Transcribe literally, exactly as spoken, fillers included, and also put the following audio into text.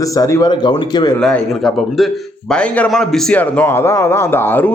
சரிவர கவனிக்கவே இல்லை. எங்களுக்கு அப்போ வந்து பயங்கரமான பிஸியாக இருந்தோம். அதனால தான் அந்த அறுபது.